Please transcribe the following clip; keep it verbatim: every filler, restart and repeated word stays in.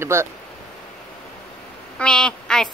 But me, I.